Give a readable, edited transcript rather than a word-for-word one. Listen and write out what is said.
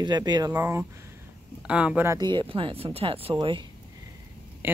Leave that bed alone. But I did plant some tatsoi.